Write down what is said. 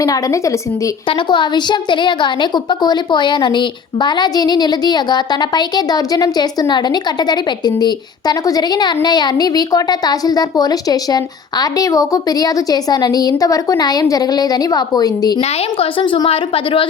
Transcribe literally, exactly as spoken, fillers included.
నాడని తెలిసింది. తనకు ఆ విషయం తెలియగానే కుప్పకూలిపోయానని, బాలాజీని నిలదీయగా తనపైకే దౌర్జన్యం చేస్తున్నాడని కంటతడి పెట్టింది. తనకు జరిగిన అన్యాయాన్ని వీకోట తహసీల్దార్, పోలీస్ స్టేషన్, ఆర్డీఓకు ఫిర్యాదు చేశానని, ఇంతవరకు న్యాయం జరగలేదని వాపోయింది. న్యాయం కోసం సుమారు పది రోజుల.